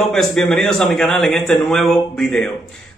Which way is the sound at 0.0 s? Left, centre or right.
Centre.